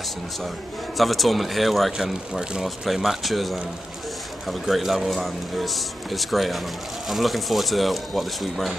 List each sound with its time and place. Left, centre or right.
0.9 s speech: centre